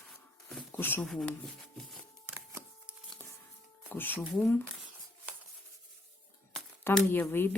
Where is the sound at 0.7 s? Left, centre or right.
Left.